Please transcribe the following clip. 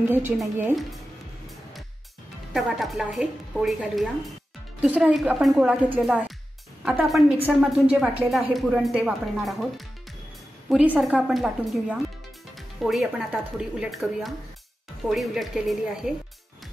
घ्यायची नाहीये. तवा तापला आहे, पोळी घालूया. दुसरा एक आपण गोळा घेतलेला आहे. आता आपण मिक्सरमधून जे वाटलेलं आहे पुरण ते वापरणार आहोत. पुरीसारखं आपण लाटून घेऊया. पोळी आपण आता थोडी उलट करूया. पोळी उलट केलेली आहे.